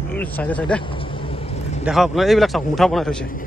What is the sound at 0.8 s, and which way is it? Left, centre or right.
Vehicle, centre.